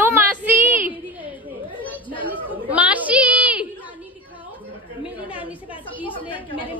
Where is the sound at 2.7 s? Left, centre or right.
Centre.